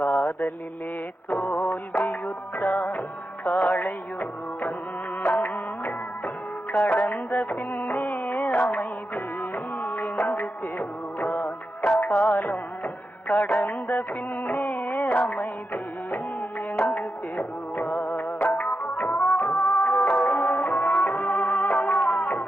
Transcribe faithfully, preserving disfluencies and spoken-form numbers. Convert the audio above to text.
காதலிலே தோல்வியுற்றான் காளையொருவன், கடந்த பின்னே அமைதி எங்கு பெறுவான்? காலம் கடந்த பின்னே அமைதி எங்கு பெறுவான்?